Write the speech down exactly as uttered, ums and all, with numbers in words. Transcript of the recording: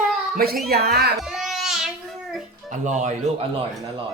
ไม่ใช่ยา อร่อยลูก อร่อยมันอร่อย